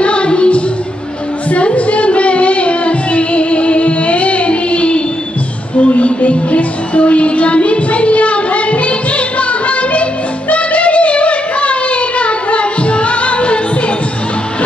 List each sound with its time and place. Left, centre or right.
0.0 s music: left
10.5 s child singing: left